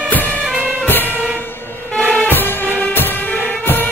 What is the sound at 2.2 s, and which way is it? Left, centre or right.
Music, left.